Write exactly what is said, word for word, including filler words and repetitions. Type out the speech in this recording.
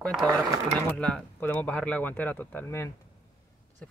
Cuenta, ahora pues tenemos la, podemos bajar la guantera totalmente.